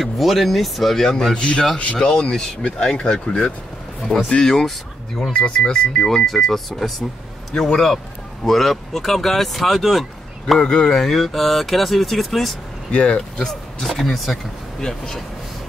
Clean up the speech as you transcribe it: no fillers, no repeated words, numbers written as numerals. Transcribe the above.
Wurde nichts, weil wir haben den Mal wieder, ne? Stau nicht mit einkalkuliert. Und die Jungs, die holen uns was zum Essen. Die holen uns jetzt was zum Essen. Yo, what up? What up? Welcome, guys. How you doing? Good, good, and you? Can I see the tickets, please? Yeah, just give me a second. Yeah, for sure.